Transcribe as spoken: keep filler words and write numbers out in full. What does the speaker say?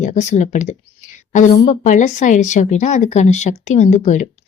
சொல்லப்படுது. அது ரொம்ப பழசாயிடுச்சு அப்படின்னா அதுக்கான சக்தி வந்து போயிடும்.